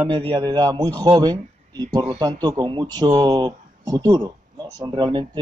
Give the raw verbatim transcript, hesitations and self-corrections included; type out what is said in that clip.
Media de edad muy joven y, por lo tanto, con mucho futuro, ¿no? Son realmente.